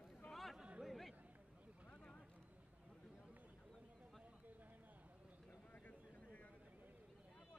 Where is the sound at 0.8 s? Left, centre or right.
Centre.